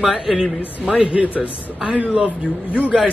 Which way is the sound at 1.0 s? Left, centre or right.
Right.